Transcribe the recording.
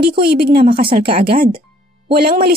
Hindi ko ibig na makasal ka agad. Walang mali.